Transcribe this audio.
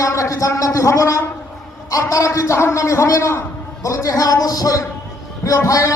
আমরা কি জান্নাতি হব না? আর তারা কি জাহান্নামী হবে না? বলেছে হ্যাঁ অবশ্যই। প্রিয় ভাইয়েরা।